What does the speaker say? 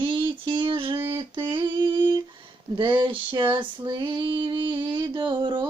Світі жити, де щасливі дорослі.